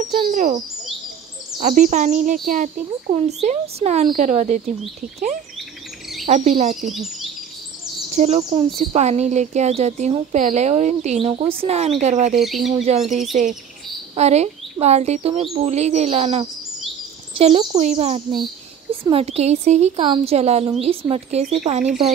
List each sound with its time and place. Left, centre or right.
0.2 s a child's voice: right
1.6 s speech: right
6.2 s speech: right
6.9 s speech: centre
8.2 s speech: right
12.4 s speech: centre
12.7 s a woman's voice: right